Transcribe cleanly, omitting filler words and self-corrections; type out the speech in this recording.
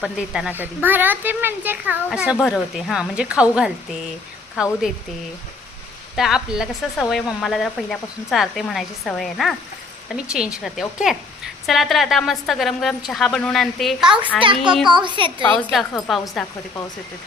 पण देताना कधी. भरवते म्हणजे खाऊ. असं भरवते, हां, म्हणजे खाऊ घालते, खाऊ देते. तर आपल्याला कसं सवय, मम्माला जरा पहिल्यापासून चारते म्हणायची सवय आहे ना, तर मी चेंज करते. ओके, चला तर आता मस्त गरम गरम चहा बनवून आणते. पाऊस दाखव, पाऊस येतोय. पाऊस दाखव, पाऊस दाखवते, पाऊस येतोय.